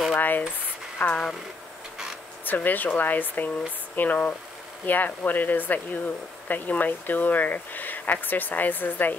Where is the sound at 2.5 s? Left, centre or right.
Left.